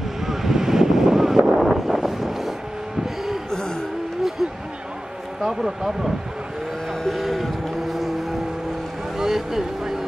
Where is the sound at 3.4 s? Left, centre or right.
Centre.